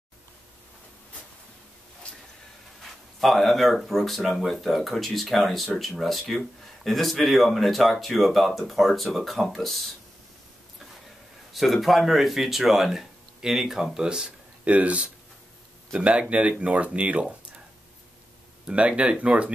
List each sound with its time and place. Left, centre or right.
2.8 s speech: centre
11.5 s speech: centre
13.9 s a sound: centre
14.7 s speech: right
18.7 s speech: centre